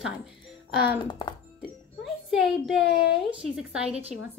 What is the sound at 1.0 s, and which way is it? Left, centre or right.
Speech, centre.